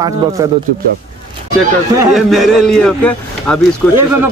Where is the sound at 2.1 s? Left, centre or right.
Centre.